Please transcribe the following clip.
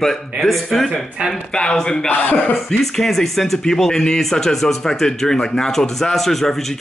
But this food, $10,000. These cans they send to people in need, such as those affected during like natural disasters, refugee